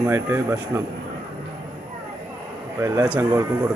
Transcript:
ആയിട്ട് ഭക്ഷണം അപ്പോൾ എല്ലാ ചങ്കോൾക്കും കൊടുക്കും.